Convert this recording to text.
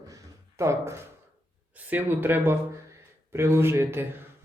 Так, силу треба приложити.